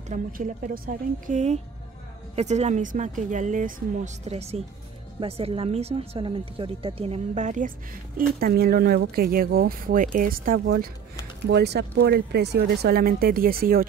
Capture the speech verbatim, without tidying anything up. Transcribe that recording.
Otra mochila, pero ¿saben qué? Esta es la misma que ya les mostré, sí. Va a ser la misma, solamente que ahorita tienen varias. Y también lo nuevo que llegó fue esta bol- bolsa por el precio de solamente dieciocho.